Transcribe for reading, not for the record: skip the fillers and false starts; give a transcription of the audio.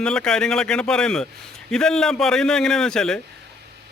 എന്നുള്ള കാര്യങ്ങളൊക്കെയാണ് പറയുന്നത്. ഇതെല്ലാം പറയുന്നത് എങ്ങനെയാണെന്ന് വെച്ചാൽ,